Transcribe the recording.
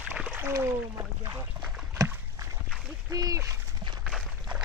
Oh my God. Big fish.